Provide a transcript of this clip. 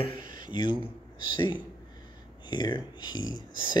You see, here he sits.